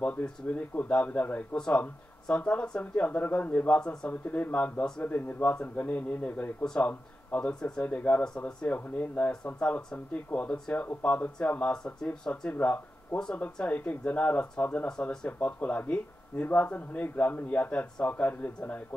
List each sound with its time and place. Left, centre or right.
0.0 s speech: centre
13.2 s speech: centre